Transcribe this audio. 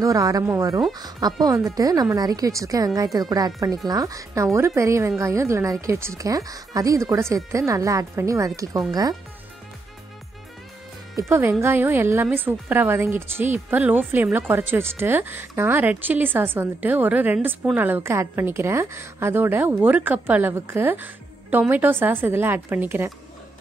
ஒரு ஆரம்பம் வரும். அப்போ வந்துட்டு நம்ம நறுக்கி வச்சுருக்க வெங்காயத்தை இது கூட ஆட் பண்ணிக்கலாம். நான் ஒரு பெரிய வெங்காயம் இதில் நறுக்கி வச்சுருக்கேன். அதையும் இது கூட சேர்த்து நல்லா ஆட் பண்ணி வதக்கிக்கோங்க. இப்போ வெங்காயம் எல்லாமே சூப்பராக வதங்கிடுச்சு. இப்போ லோ ஃப்ளேமில் குறைச்சி வச்சுட்டு நான் red chilli sauce வந்துட்டு ஒரு 2 ஸ்பூன் அளவுக்கு ஆட் பண்ணிக்கிறேன். அதோட 1 கப் அளவுக்கு டொமேட்டோ சாஸ் இதில் ஆட் பண்ணிக்கிறேன்.